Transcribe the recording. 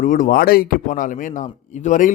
ஒரு வீடு வாடகைக்கு போனாலுமே நாம் இதுவரையில்.